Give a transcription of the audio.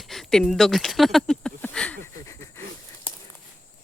Tindog.